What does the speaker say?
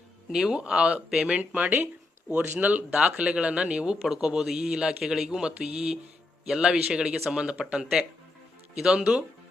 ನೀವು ಆ ಪೇಮೆಂಟ್ ಮಾಡಿ ಒರಿಜಿನಲ್ ದಾಖಲೆಗಳನ್ನು ನೀವು ಪಡ್ಕೋಬೋದು ಈ ಇಲಾಖೆಗಳಿಗೂ ಮತ್ತು ಈ ಎಲ್ಲ ವಿಷಯಗಳಿಗೆ ಸಂಬಂಧಪಟ್ಟಂತೆ. ಇದೊಂದು.